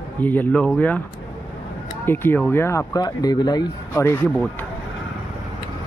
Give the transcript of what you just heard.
ये येलो हो गया, एक ये हो गया आपका डेविल आई, और एक ये बोथ।